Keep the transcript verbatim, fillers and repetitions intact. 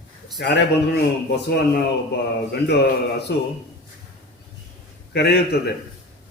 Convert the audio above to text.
ಯಾರೇ ಬಂದರೂ ಬಸವ ಅನ್ನೋ ಒಬ್ಬ ಗಂಡು ಹಸು ಕರೆಯುತ್ತದೆ.